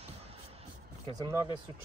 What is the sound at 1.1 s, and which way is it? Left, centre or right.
Speech, centre.